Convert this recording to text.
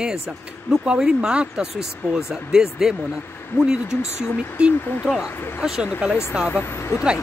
No qual ele mata sua esposa Desdêmona, munido de um ciúme incontrolável, achando que ela estava o traindo.